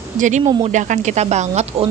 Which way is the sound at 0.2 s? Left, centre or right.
Right.